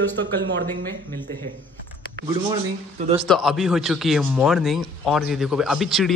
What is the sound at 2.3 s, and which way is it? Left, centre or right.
Speech, centre.